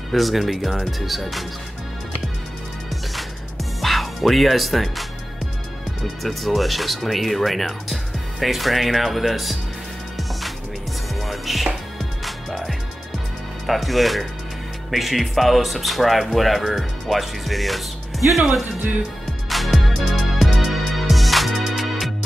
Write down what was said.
This is gonna be gone in 2 seconds. Wow. What do you guys think? It's delicious. I'm gonna eat it right now. Thanks for hanging out with us. I'm gonna eat some lunch. Bye. Talk to you later. Make sure you follow, subscribe, whatever. Watch these videos. You know what to do.